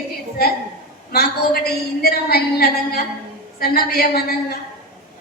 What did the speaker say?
Sir మాకు ఒకటి ఇందిరమ్మ ఇల్లు అనంగా, సన్న బియ్యం అనంగా.